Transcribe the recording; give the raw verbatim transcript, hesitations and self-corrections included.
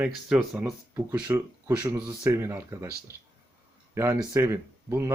İstiyorsanız bu kuşu kuşunuzu sevin arkadaşlar. Yani sevin. Bunlar